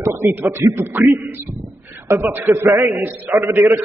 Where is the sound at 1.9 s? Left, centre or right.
Right.